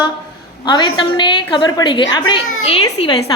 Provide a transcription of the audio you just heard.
હવે તમને ખબર પડી ગઈ. આપણે એ સિવાય.